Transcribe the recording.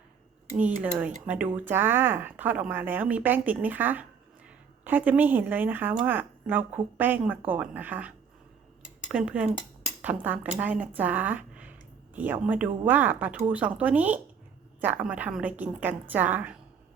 นี่เลยมาดูจ้า ทอดออกมาแล้วมีแป้งติดไหมคะ แทบจะไม่เห็นเลยนะคะว่าเราคลุกแป้งมาก่อนนะคะ เพื่อนๆทำตามกันได้นะจ๊ะ เดี๋ยวมาดูว่าปลาทูสองตัวนี้ จะเอามาทำอะไรกินกันจ้า